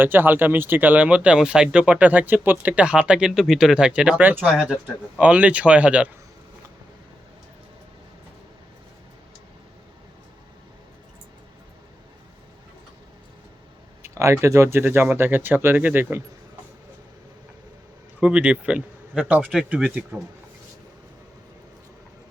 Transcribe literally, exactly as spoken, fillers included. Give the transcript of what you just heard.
থাকছে হালকা মিষ্টি কালারের মধ্যে এবং সাইড দোপাট্টা থাকছে, প্রত্যেকটা হাতা কিন্তু ভিতরে থাকছে। এটা প্রায় ছয় হাজার টাকা, অনলি ছয় হাজার। আরেকটা জর্জেটের জামা দেখাচ্ছি আপনাদেরকে, দেখুন খুবই ডিফারেন্ট। এটা টপসটা একটু ব্যতিক্রম।